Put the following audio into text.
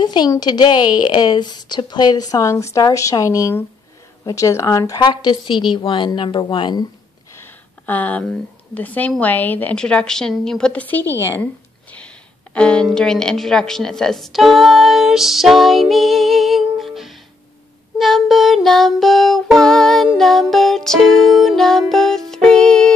Thing today is to play the song Star Shining, which is on Practice CD1, number 1. The same way, the introduction, you put the CD in, and during the introduction it says, Star Shining, number, number 1, number 2, number 3.